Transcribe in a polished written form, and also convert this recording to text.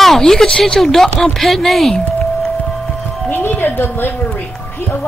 You can change your dog pet name. We need a delivery.